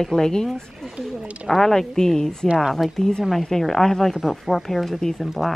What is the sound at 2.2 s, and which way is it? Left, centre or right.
A woman's voice, left.